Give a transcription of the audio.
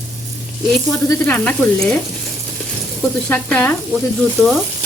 এই পদ্ধতিতে রান্না করলে কচু শাকটা অতি দ্রুত।